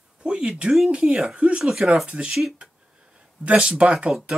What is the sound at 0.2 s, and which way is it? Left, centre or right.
Speech, centre.